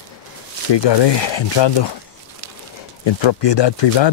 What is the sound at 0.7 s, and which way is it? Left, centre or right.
Speech, left.